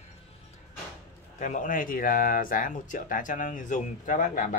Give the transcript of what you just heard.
Cái mẫu này thì là giá 1.850.000, dùng các bác đảm bảo.